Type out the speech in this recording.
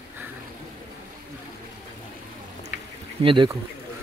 ये देखो।